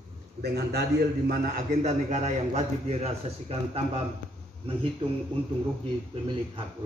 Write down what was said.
Dengan dalil di mana agenda negara yang wajib direalisasikan tanpa menghitung untung rugi pemilik hak.